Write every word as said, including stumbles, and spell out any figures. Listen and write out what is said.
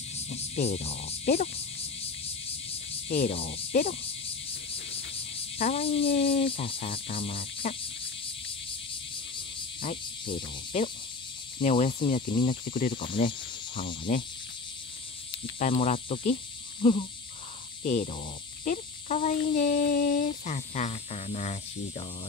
ペロペロ。ペロペロ。かわいいね、ささかまちゃん。はい、ペロペロ。ね、お休みだけみんな来てくれるかもね。ファンがね。いっぱいもらっとき。ペロペロ。かわいいね。ささかましど。